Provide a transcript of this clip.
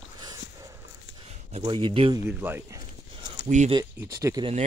Like what you do, you'd like weave it, you'd stick it in there.